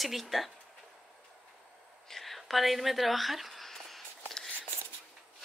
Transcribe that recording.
Lista para irme a trabajar.